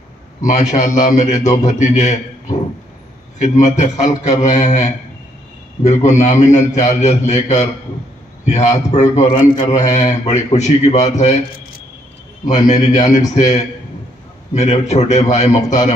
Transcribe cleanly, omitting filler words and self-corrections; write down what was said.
माशाअल्लाह मेरे दो भतीजे खिदमत खल्क कर रहे हैं, बिल्कुल नॉमिनल चार्जेस लेकर ये हॉस्पिटल को रन कर रहे हैं। बड़ी खुशी की बात है। मैं मेरी जानिब से मेरे छोटे भाई मुख्तार।